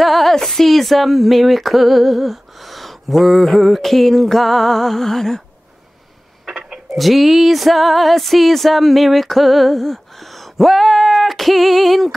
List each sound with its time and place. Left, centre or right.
0.0 s speech: centre
6.9 s speech: centre